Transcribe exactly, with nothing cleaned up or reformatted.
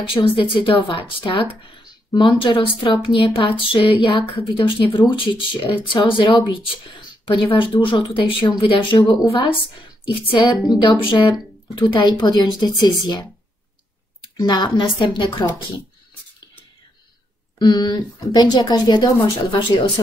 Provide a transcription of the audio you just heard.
Jak się zdecydować, tak? Mądrze, roztropnie patrzy, jak widocznie wrócić, co zrobić, ponieważ dużo tutaj się wydarzyło u Was i chce dobrze tutaj podjąć decyzję na następne kroki. Będzie jakaś wiadomość od Waszej osoby.